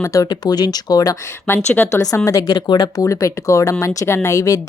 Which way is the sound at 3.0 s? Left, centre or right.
Left.